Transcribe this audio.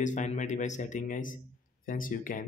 Find My Device setting guys. Friends, you can.